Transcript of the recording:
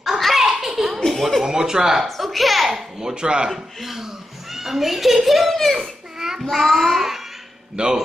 Okay. One more try. Okay. One more try. I'm going to do this. Mom. No.